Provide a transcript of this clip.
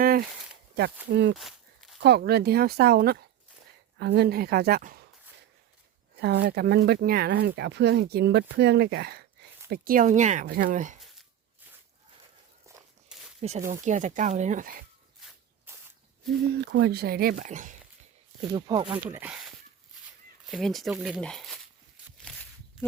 จาก คอกเรือนที่เฮาเช่าเนาะ เอาเงินให้เขาเจ้า เช่าแล้วก็มันเบิดหญ้าเนาะ หั่นก็เอาเฟืองให้กิน เบิดเฟืองแล้วก็ไปเกี่ยวหญ้าว่าซั่นเลย มีสะดวกเกี่ยวแต่เก่าเลยเนาะ ควายอยู่ไสได้บัดนี้ ไปอยู่คอกมันพุ้นแหละ ตะเว็นสิตกดินเลย น